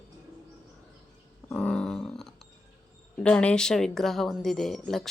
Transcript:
ಗಣೇಶ ವಿಗ್ರಹ ಒಂದಿದೆ.